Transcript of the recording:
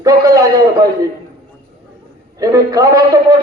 डोकं जागेवर पाहिजे. हे मी का बोलतो?